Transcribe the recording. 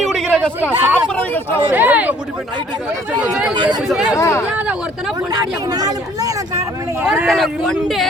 குடிக்கிற கஷ்டம், சாப்பிடுறது கஷ்டம். கூட்டி போய் நைட்டு செய்யாத ஒருத்தனை பொண்டாட்டியா ஒருத்தனை கொண்டு.